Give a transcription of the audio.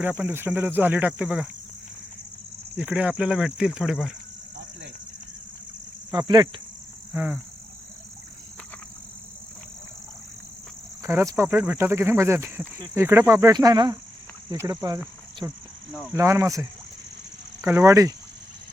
इकडे आपण दुसऱ्यांदा जाली टाकतो बघा. इकडे आपल्याला भेटतील थोडेफार पापलेट. हां, खरंच पापलेट भेटतात तर किती मजा येते. इकडे पापलेट नाही ना, इकडे छोट लहान मासे, कलवाडी.